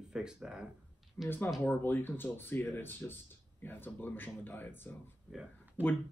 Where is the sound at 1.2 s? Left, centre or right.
Left.